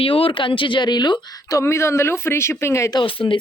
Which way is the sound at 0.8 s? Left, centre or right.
Left.